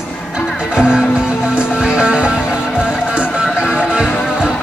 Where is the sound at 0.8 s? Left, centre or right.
Centre.